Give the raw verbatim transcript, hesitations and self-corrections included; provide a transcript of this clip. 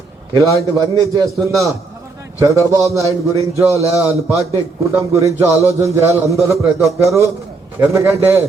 ఇలాంటివన్నీ చేస్తున్న చంద్రబాబు నాయుడు గురించో లే పార్టీ కూటమి గురించో ఆలోచన చేయాలి అందరూ, ప్రతి ఒక్కరు. ఎందుకంటే.